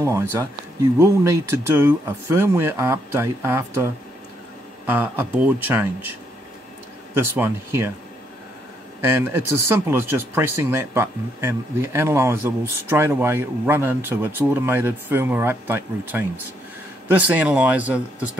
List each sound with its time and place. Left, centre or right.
0.0 s speech: centre
4.8 s speech: centre
7.2 s speech: centre
9.0 s speech: centre